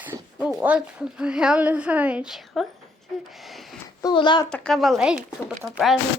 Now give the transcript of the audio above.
Ну, от вона, я не знаю, чого. Ну, вона така маленька, бо то правильно.